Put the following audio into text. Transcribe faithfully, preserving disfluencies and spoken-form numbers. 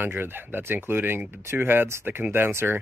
That's including the two heads, the condenser,